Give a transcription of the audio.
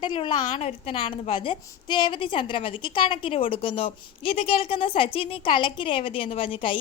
ുള്ള ആണൊരുത്തനാണെന്ന് പറഞ്ഞ് രേവതി ചന്ദ്രമതിക്ക് കണക്കിന് കൊടുക്കുന്നു. ഇത് കേൾക്കുന്ന സച്ചി നീ കലക്കി രേവതി എന്ന് പറഞ്ഞ് കൈ.